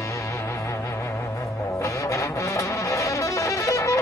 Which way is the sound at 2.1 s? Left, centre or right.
Left.